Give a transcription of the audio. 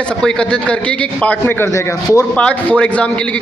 सबको एकत्रित करके एक पार्ट में कर दिया गया, 4 पार्ट 4 एग्जाम के लिए।